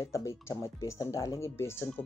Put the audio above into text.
तब 1 चम्मच बेसन डालेंगे। बेसन को।